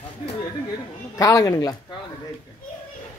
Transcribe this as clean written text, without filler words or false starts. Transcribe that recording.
காலங்கண்ணுங்களா?